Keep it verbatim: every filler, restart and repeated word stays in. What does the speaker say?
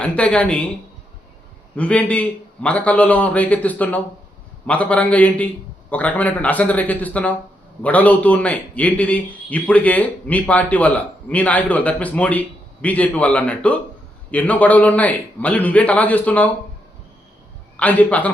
అంతేగాని నువ్వేంటి మత కల్లోలం రేకెత్తిస్తున్నావు, మతపరంగా ఏంటి ఒక రకమైనటువంటి అశాంతి రేకెత్తిస్తున్నావు, గొడవలు అవుతూ ఉన్నాయి, ఏంటిది? ఇప్పటికే మీ పార్టీ వల్ల, మీ నాయకుడి వల్ల, that means Modi, B J P వల్ల అన్నట్టు ఎన్నో గొడవలు ఉన్నాయి, మళ్ళీ నువ్వేంటి అలా చేస్తున్నావు అని చెప్పి అతను.